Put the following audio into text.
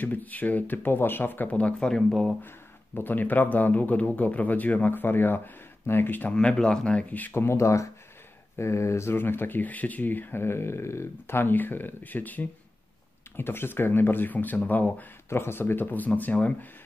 Być typowa szafka pod akwarium, bo to nieprawda. Długo, długo prowadziłem akwaria na jakichś tam meblach, na jakichś komodach z różnych takich sieci, tanich sieci. I to wszystko jak najbardziej funkcjonowało. Trochę sobie to powzmacniałem.